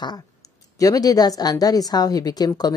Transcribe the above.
Yomi did that, and that is how he became